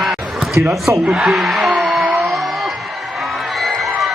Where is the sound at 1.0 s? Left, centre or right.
Right.